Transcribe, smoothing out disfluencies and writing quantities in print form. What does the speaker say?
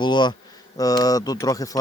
Було тут трохи.